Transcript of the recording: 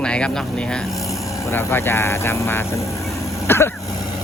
ไหนครับเนาะนี่ฮะ พวกเราก็จะนำมาเสนอ